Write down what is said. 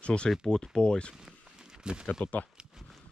Susipuut pois, mitkä.